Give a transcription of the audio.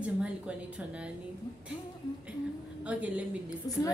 Jamaa alikuwa anaitwa nani? Okay, let me describe.